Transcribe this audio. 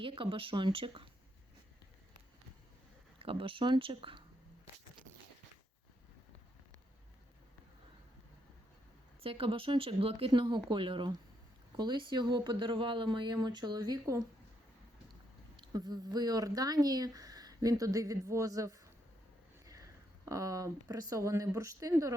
Є кабошончик. Кабошончик. Цей кабошончик блакитного кольору. Колись його подарували моєму чоловіку в Іорданії. Він туди відвозив пресований бурштин.